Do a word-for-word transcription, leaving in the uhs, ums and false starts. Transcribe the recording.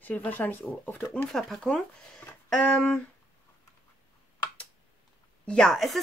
Steht wahrscheinlich auf der Umverpackung. Ähm, ja, es ist